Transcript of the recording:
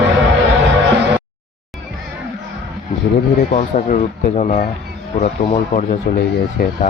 ধীরে ধীরে কনসার্টের উত্তেজনা পুরো তুমুল পর্যায়ে চলে গিয়েছে।